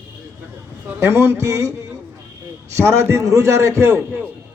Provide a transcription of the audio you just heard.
এমনকি সারাদিন রোজা রেখেও।